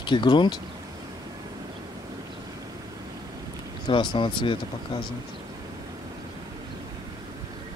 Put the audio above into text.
Грунт красного цвета показывает.